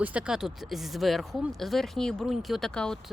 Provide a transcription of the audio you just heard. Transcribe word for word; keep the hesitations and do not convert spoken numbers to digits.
Ось така тут зверху, з верхньої бруньки, отака от.